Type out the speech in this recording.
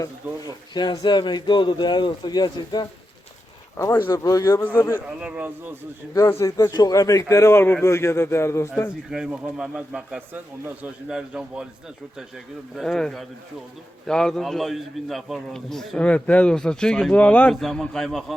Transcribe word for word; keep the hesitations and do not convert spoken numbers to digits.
Doğru. Kendisi emekli oldu değerli dostlar gerçekten. Ama işte bölgemizde bir Allah, Allah razı olsun. Şimdi gerçekten çok emekleri var bu bölgede değerli dostlar. Eski kaymakam Mehmet Makas'tan, ondan sonra şimdi Erzincan Valisi'nden çok teşekkür ederim. Bize Evet. çok yardımcı oldu. Yardımcı. Allah yüz bin defa razı olsun. Evet değerli dostlar. Çünkü buralar Sayın O zaman kaymakam.